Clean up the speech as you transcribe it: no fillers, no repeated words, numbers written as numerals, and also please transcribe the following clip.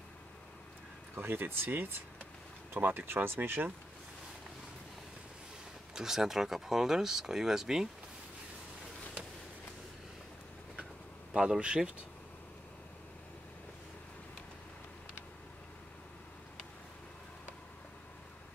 Got heated seats, automatic transmission, two central cup holders, got USB, paddle shift.